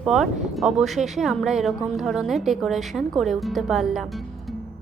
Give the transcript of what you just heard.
পর অবশেষে আমরা এরকম ধরনের ডেকোরেশন করে উঠতে পারলাম।